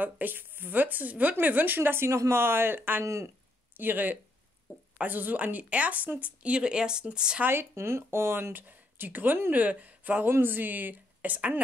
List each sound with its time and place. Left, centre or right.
0.0 s speech: right
2.0 s speech: right
2.4 s speech: right
7.7 s speech: right
8.5 s speech: right
10.4 s speech: right